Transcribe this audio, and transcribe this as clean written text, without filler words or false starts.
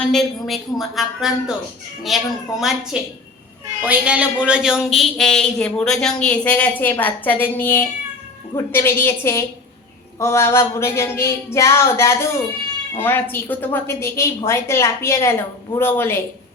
ঘুমে ঘুম আক্রান্ত, উনি এখন ঘুমাচ্ছে। হয়ে গেল বুড়ো জঙ্গি। এই যে বুড়ো জঙ্গি এসে গেছে, বাচ্চাদের নিয়ে ঘুরতে বেরিয়েছে। ও বাবা বুড়ো জঙ্গি, যাও দাদু। আমার চিকু তোমাকে দেখেই ভয়তে লাফিয়ে গেল বুড়ো বলে।